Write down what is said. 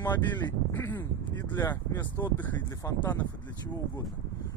Автомобилей, и для мест отдыха, и для фонтанов, и для чего угодно.